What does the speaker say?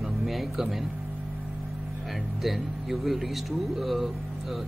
May I come in, and then you will reach to.